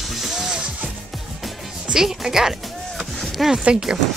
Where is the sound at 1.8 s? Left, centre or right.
Centre.